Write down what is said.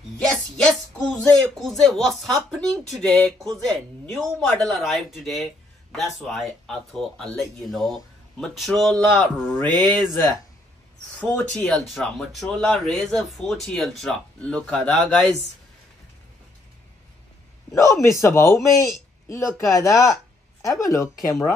Yes, Kuze, what's happening today? Kuze, new model arrived today. That's why I thought I'll let you know. Motorola Razr 40 Ultra. Motorola Razr 40 Ultra. Look at that, guys. No miss about me. Look at that. Have a look, camera.